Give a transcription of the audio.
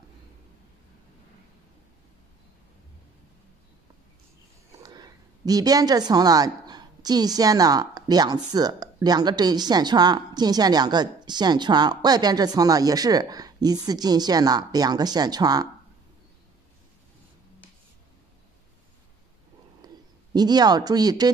里边这层呢，进线呢两次，两个针线圈，进线两个线圈，外边这层呢也是一次进线呢两个线圈。一定要注意针。